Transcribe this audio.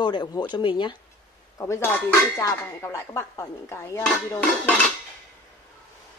Để ủng hộ cho mình nhé. Còn bây giờ thì xin chào và hẹn gặp lại các bạn ở những cái video tiếp theo.